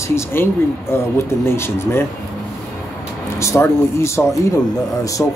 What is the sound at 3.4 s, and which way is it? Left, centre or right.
Speech, left.